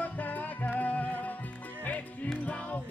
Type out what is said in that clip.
Tiger, take you on.